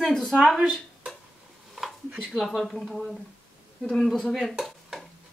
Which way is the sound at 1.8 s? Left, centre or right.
Centre.